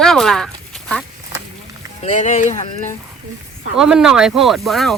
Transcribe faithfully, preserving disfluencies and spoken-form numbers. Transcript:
งามบักล่ะพัด เลยเลยหันนะ ว่ามันหน่อยโพดบ่เอา